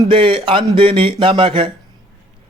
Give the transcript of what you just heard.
அந்தே அந்தினி நமக.